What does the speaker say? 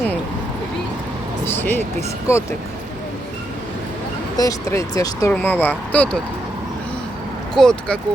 Ще якийсь котик. Теж третя штурмова. Хто тут? Кот какой.